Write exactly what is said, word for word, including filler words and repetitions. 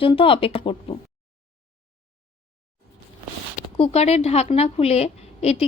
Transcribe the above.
পর্যন্ত অপেক্ষা করব। কুকারের ঢাকনা খুলে এটি।